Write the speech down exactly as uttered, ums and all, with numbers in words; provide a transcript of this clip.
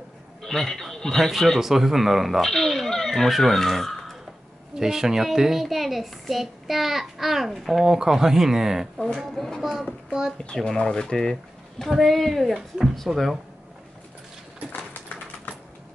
大吉だとそういう風になるんだ。うん。面白いね。じゃあ一緒にやって。メダルセットオン。おー、かわいいね。おっぽっぽ。いちご並べて。食べれるやつ。そうだよ。